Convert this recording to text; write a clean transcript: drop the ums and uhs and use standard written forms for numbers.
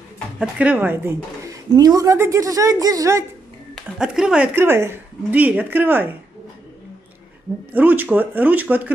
Открывай, Дэнь. Милу надо держать, держать. Открывай, открывай. Дверь, открывай. Ручку, ручку открывай.